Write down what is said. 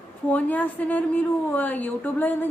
Phone చేస్తున్నారు మీరు, యూట్యూబ్లో ఎందుకు?